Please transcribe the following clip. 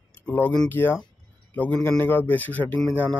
Login किया। Login करने के बाद बेसिक सेटिंग में जाना।